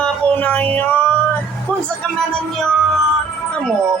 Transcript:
Ako na yan. Kung sa kamanan niya. Amo.